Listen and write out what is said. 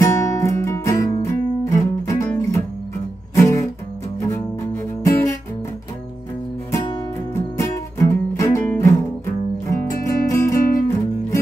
(no speech)